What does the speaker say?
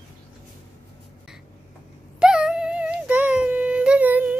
噔噔噔。